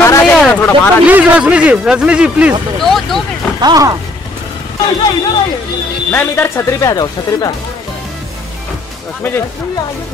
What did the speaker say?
Please Rashmi ji, Rashmi ji please. 2 minute. हाँ हाँ। Ma'am इधर छतरी पे आ जाओ, छतरी पे आ जाओ। रश्मि जी।